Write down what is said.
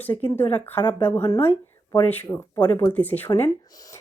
কিন্তু এটা খারাপ ব্যবহার নয়। পরে পরে বলতেছি, শোনেন।